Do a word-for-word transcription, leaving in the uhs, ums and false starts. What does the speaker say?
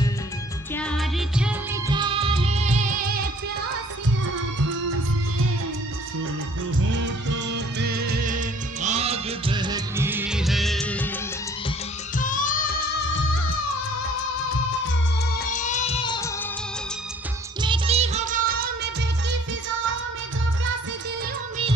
प्यार छलका है प्यासी आँखों से, सुर्ख होठों पे आग दहकी है। महकी हवाओं में बहकी फिजाओं में दो प्यासे दिल यूं मिले।